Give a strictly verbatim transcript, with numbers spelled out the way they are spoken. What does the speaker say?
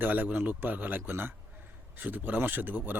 দেওয়া লাগবে না, লোক পাওয়া লাগবে না, শুধু পরামর্শ দেবো।